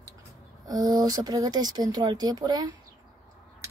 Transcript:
O să pregătesc pentru alt iepure.